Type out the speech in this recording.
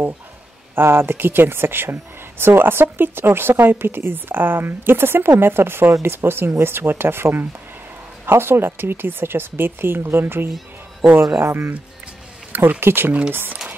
The kitchen section. So a soak pit or soakaway pit is it's a simple method for disposing wastewater from household activities such as bathing, laundry, or kitchen use.